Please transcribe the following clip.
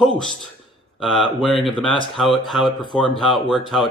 Post wearing of the mask, how it performed, how it worked, how it